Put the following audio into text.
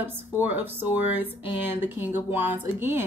Four of Swords, and the King of Wands again.